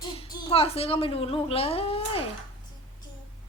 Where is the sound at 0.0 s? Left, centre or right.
Centre.